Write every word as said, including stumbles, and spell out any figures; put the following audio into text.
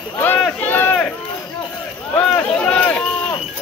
わっしょいわっしょい。